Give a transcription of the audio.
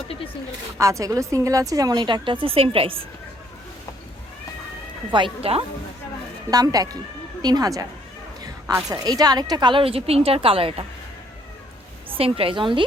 আচ্ছা, এগুলো সিঙ্গেল আছে, যেমন এটা একটা আছে, সেম প্রাইস। হোয়াইটটা দামটা কি 3000। আচ্ছা, এটা আরেকটা কালার, ওই যে পিঙ্কটার কালার, এটা same price only.